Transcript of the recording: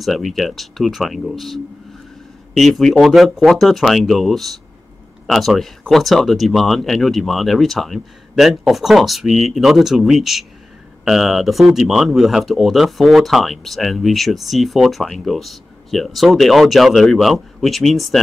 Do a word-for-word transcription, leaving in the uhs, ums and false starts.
That we get two triangles. If we order quarter triangles, uh, sorry, quarter of the demand, annual demand every time, then of course we, in order to reach uh, the full demand, we'll have to order four times, and we should see four triangles here. So they all gel very well, which means that